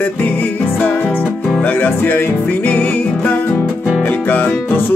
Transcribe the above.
Sintetizas la gracia infinita, el canto.